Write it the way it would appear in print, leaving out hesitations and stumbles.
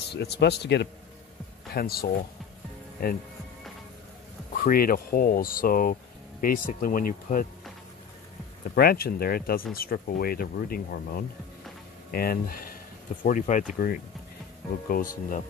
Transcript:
It's best to get a pencil and create a hole, so basically when you put the branch in there, it doesn't strip away the rooting hormone, and the 45-degree goes in the